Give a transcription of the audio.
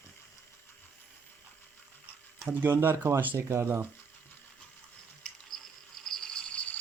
Hadi gönder Kıvanç tekrardan.